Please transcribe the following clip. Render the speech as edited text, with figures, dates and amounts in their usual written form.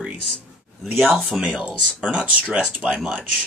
The alpha males are not stressed by much.